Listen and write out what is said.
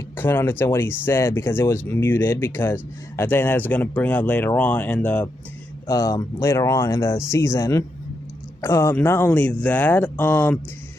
Couldn't understand what he said because it was muted, because I think that's going to bring up later on in the season. Not only that,